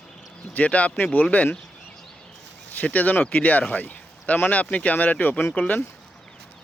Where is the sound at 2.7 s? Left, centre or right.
Left.